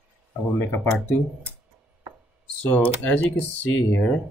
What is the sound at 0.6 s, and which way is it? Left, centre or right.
Speech, left.